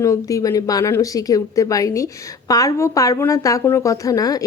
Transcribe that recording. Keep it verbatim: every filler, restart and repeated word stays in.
অবধি মানে বানানো শিখে উঠতে পারিনি। পারবো পারবো না তা কোনো কথা না।